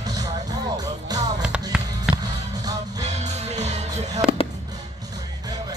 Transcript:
Try all of column B. I'm in the lead to help you lose weight. Never.